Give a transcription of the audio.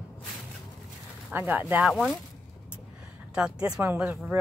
I got that one. Thought this one was